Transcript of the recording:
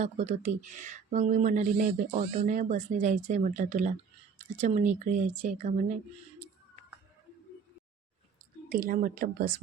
दाखवत होती. मग मी म्हणाली, नाही बाई, ऑटो नाही, बसने जायचं आहे म्हटलं तुला. अच्छा म्हणे, इकडे यायचं आहे का म्हणे. तिला म्हटलं बस.